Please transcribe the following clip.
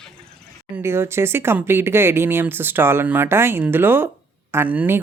And ఇది వచ్చేసి కంప్లీట్గా ఎడీనియమ్స్ స్టాల్ అనమాట. ఇందులో అన్నీ.